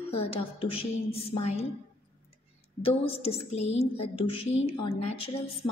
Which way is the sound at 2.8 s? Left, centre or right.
Left.